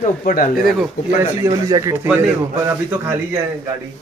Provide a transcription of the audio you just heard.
ऊपर डालने ये देखो, ये ऐसी ये वाली जैकेट थी, ऊपर नहीं, ऊपर अभी तो खाली जाए गाड़ी।